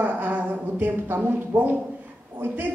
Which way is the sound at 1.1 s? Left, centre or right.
Right.